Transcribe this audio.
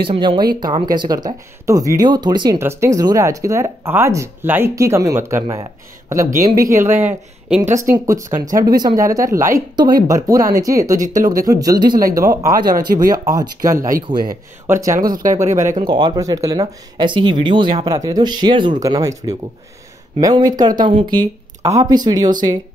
समझाऊंगा ये काम कैसे करता है। तो वीडियो थोड़ी सी इंटरेस्टिंग जरूर है आज की, तो यार आज लाइक की कमी मत करना यार, मतलब गेम भी खेल रहे हैं, इंटरेस्टिंग कुछ कंसेप्ट भी समझा रहे थे यार, लाइक तो भाई भरपूर आने चाहिए। तो जितने लोग देख रहे हो जल्दी से लाइक दबाओ, आज आना चाहिए भैया आज क्या लाइक हुए हैं। और चैनल को सब्सक्राइब करके बेल आइकन को ऑल पर सेट कर लेना, ऐसी ही वीडियोस यहाँ पर आती रहती है। और शेयर जरूर करना भाई इस वीडियो को। मैं उम्मीद करता हूँ कि आप इस वीडियो से